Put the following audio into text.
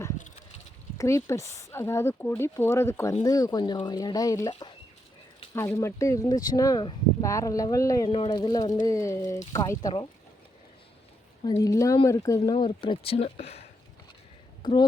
Creepers, அதாவது கொடி போகிறதுக்கு வந்து கொஞ்சம் இடம் இல்லை. அது மட்டும் இருந்துச்சுன்னா வேறு லெவலில் என்னோடய இதில் வந்து காய் தரும். அது இல்லாமல் இருக்கிறதுனா ஒரு பிரச்சனை. க்ரோ.